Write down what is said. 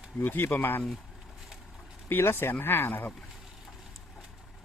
อยู่ที่ประมาณ ปีละ150,000นะครับ